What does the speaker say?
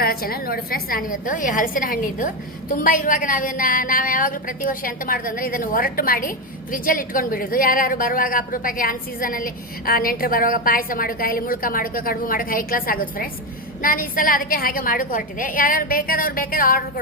Channel ನೋಡಿ friends, ನಾನಿವತ್ತು ಈ ಹಲಸಿನ ಹಣ್ಣಿದ್ದು ತುಂಬ ಇರುವಾಗ ನಾವು ಯಾವಾಗಲೂ ಪ್ರತಿ ವರ್ಷ ಎಂತ ಮಾಡೋದು ಅಂದರೆ ಇದನ್ನು ಒರಟು ಮಾಡಿ ಫ್ರಿಜ್ಜಲ್ಲಿ ಇಟ್ಕೊಂಡು ಬಿಡೋದು. ಯಾರು ಬರುವಾಗ ಅಪರೂಪಕ್ಕೆ ಅನ್ ಸೀಸನಲ್ಲಿ ನೆಂಟರು ಬರುವಾಗ ಪಾಯಸ ಮಾಡೋಕೆ, ಇಲ್ಲಿ ಮುಳ್ಕ ಮಾಡೋಕೆ, ಕಡುಬು ಮಾಡೋಕೆ ಹೈ ಕ್ಲಾಸ್ ಆಗುತ್ತೆ ಫ್ರೆಂಡ್ಸ್. ನಾನು ಈ ಸಲ ಅದಕ್ಕೆ ಹಾಗೆ ಮಾಡೋಕೆ ಹೊರಟಿದೆ. ಯಾರ್ಯಾರು ಬೇಕಾದವ್ರು ಬೇಕಾದ್ರೆ ಆರ್ಡರ್.